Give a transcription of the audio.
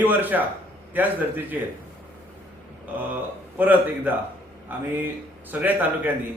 वर्षा त्याच धर्तीचेर परत एकदा आमी सगळ्या तालुक्यांनी.